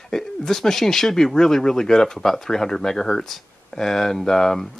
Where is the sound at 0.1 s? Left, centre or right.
Centre.